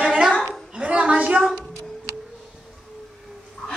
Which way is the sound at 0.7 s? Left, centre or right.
Right.